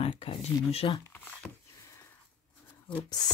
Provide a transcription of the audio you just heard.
Marcadinho já. Ops.